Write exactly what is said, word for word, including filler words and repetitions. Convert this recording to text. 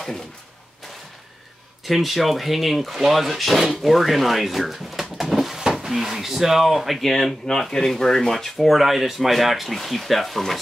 Them. Tin shelf hanging closet shoe organizer. Easy sell. Again, not getting very much for it. I just might actually keep that for myself.